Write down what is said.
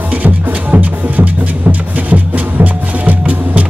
(no speech)